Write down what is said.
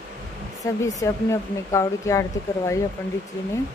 सभी से अपनी अपनी कावड़ की आरती करवाई है पंडित जी ने।